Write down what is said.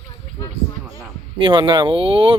มีหอนน้ำโอ้ย